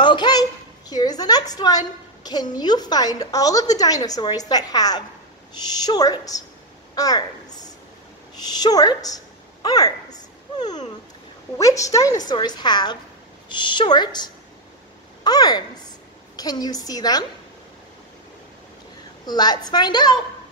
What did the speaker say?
Okay, here's the next one. Can you find all of the dinosaurs that have short arms? Short arms. Which dinosaurs have short arms? Can you see them? Let's find out.